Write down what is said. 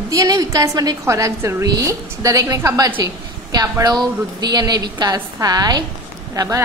વૃદ્ધિ અને વિકાસ માટે ખોરાક જરૂરી છે. દરેકને ખબર છે કે આપણો વૃદ્ધિ અને વિકાસ થાય, બરાબર.